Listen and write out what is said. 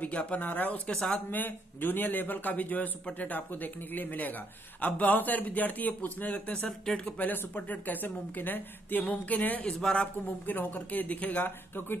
विज्ञापन आ रहा है, उसके साथ में जूनियर लेवल का भी जो है सुपर टेट आपको देखने के लिए मिलेगा। अब बहुत सारे विद्यार्थी ये पूछने लगते हैं, सर टेट के पहले सुपर टेट कैसे मुमकिन है? तो ये मुमकिन है, इस बार आपको मुमकिन होकर के दिखेगा, क्योंकि।